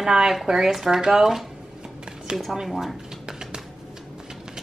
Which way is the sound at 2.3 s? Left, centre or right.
Centre.